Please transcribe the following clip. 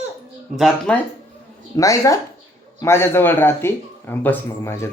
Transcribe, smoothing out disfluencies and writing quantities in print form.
जात नाही? नाही जात? माझ्याजवळ राहते. बस मग माझ्या.